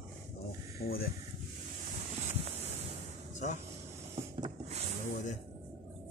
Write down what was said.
اهو هو ده صح؟ ولا هو ده؟